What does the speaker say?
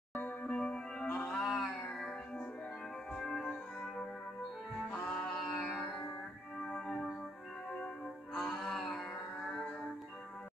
R R R.